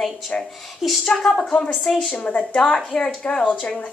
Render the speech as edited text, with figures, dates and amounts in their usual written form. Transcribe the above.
Nature. He struck up a conversation with a dark-haired girl during the